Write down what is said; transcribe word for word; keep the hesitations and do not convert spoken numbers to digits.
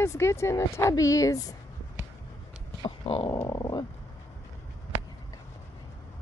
Get in the tubbies. Oh.